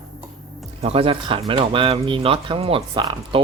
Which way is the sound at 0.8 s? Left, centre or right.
Right.